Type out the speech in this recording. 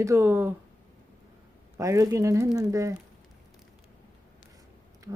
얘도 마르기는 했는데.